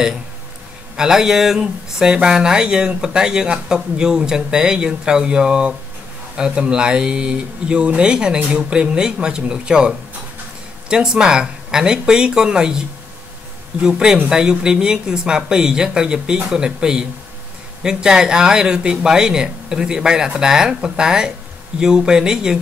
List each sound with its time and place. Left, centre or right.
0.9 s speech: centre
13.8 s speech: centre